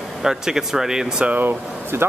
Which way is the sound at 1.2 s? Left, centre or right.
Right.